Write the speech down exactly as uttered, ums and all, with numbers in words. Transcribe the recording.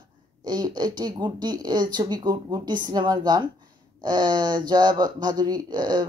এই এটি গুড্ডি ছবি, গুড্ডি সিনেমার গান, জয়া ভাদুরী।